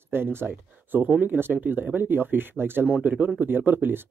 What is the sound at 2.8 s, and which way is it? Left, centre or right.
Speech, right.